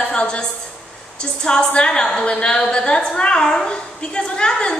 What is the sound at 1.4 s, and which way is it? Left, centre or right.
A woman's voice, centre.